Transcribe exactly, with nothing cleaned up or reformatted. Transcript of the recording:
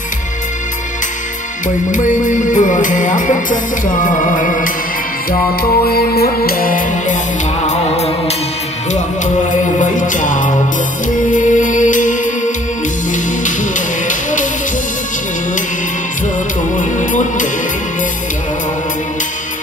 Bình minh vừa hé bên chân trời, giờ tôi nuốt lệ nghẹn ngào, gượng cười vẫy chào biệt ly. Bình minh vừa hé bên chân trời, giờ tôi nuốt lệ nghẹn ngào.